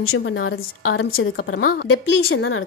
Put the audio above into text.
Consume பண்ண ஆரம்பிச்சதுக்கு அப்புறமா டெப்ளீஷன் தான் நடக்கும்.